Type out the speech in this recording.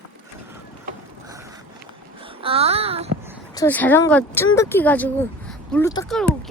아, 저 자전거 찐득해가지고 물로 닦아올게요.